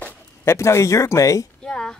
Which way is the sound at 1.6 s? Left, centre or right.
Centre.